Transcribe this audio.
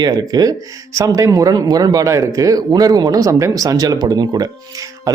இருக்குது, சம்டைம் முரண்பாடாக இருக்குது, உணர்வு மனம் சம்டைம் சஞ்சலப்படுதும் கூட.